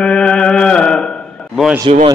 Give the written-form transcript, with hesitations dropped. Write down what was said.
Bonjou, bonjou.